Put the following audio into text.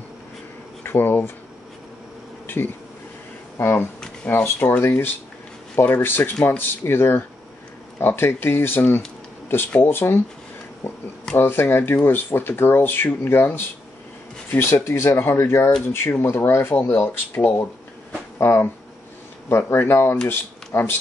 12T. And I'll store these about every 6 months. Either I'll take these and dispose them. Other thing I do is with the girls shooting guns. If you set these at 100 yards and shoot them with a rifle, they'll explode. But right now I'm